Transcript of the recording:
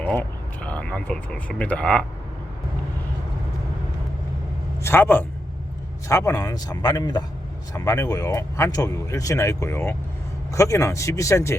자, 난도 좋습니다. 4번은 3반입니다. 3반이고요. 한촉이고 일시나 있고요. 크기는 12cm.